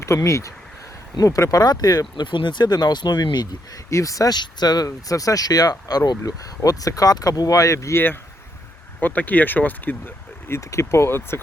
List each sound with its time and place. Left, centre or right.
0.0 s speech: left
3.8 s speech: left
4.4 s speech: left
4.9 s speech: left
9.0 s speech: centre
10.5 s speech: left